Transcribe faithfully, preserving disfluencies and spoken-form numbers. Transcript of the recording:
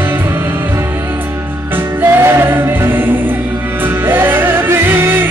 Let it be, let it be.